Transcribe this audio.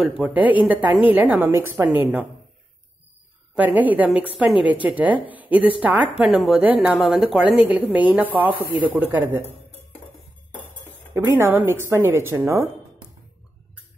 போட்டு இந்த தண்ணியில நம்ம மிக்ஸ் பண்ணிடணும். பாருங்க, இதை மிக்ஸ் பண்ணி வச்சுட்டு இது ஸ்டார்ட் பண்ணும்போது நாம வந்து குழந்தைங்களுக்கு மெயினாக காஃபுக்கு இதை கொடுக்கறது. இப்படி நாம மிக்ஸ் பண்ணி வச்சிடணும்.